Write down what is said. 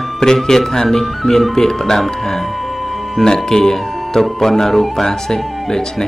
ព្រះគាថានេះមានពាក្យផ្ដើមថា នគាតុបនរូបាសិ ដូច្នេះ។